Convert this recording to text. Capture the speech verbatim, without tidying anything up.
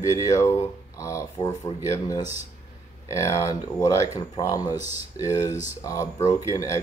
Video uh, for forgiveness, and what I can promise is uh, broken